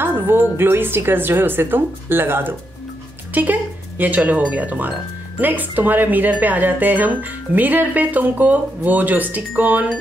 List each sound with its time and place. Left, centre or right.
0.0 s a woman's voice: right
4.0 s speech: right